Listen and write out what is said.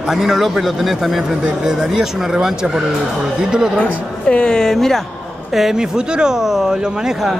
A Nino López lo tenés también frente. ¿Le darías una revancha por el título otra vez? Mirá, mi futuro lo maneja.